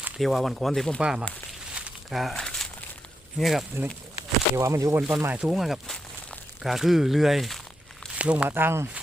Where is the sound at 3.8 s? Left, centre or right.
Right.